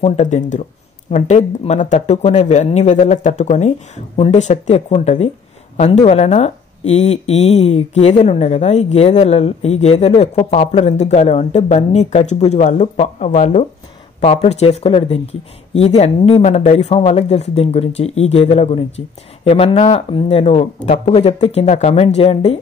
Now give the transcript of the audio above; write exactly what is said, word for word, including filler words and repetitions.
ఉంటుంది ఇందులో. అంటే మన తట్టుకునే అన్ని వెదర్లకు తట్టుకొని ఉండే శక్తి ఎక్కువ ఉంటుంది. అందువలన ఈ ఈ గేదెలు ఉన్నాయి కదా, ఈ గేదెల ఈ గేదెలు ఎక్కువ పాపులర్ ఎందుకు కాలేవు అంటే బన్నీ కచ్ భుజ్ వాళ్ళు వాళ్ళు పాపులర్ చేసుకోలేరు దీనికి. ఇది అన్నీ మన డైరీ ఫామ్ వాళ్ళకి తెలుసు దీని గురించి, ఈ గేదెల గురించి. ఏమన్నా నేను తప్పుగా చెప్తే కింద కమెంట్ చేయండి.